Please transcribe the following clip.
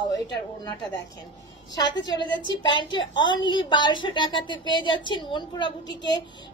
এটার ওড়নাটা দেখেন। সাথে চলে যাচ্ছি প্যান্টে, অনলি 1200 টাকাতে পেয়ে যাচ্ছেন মনপুরা বুটিকে।